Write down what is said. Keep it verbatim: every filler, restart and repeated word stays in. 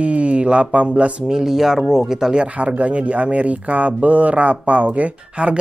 delapan belas miliar bro. Kita lihat harganya di Amerika berapa, oke? Harga.